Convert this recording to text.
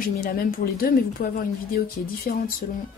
J'ai mis la même pour les deux, mais vous pouvez avoir une vidéo qui est différente selon